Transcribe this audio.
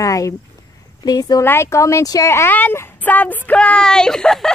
Please do like, comment, share, and subscribe!